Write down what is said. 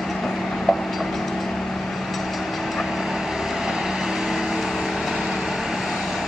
(no speech)